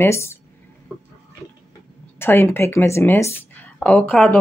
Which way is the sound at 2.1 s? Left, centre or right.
Centre.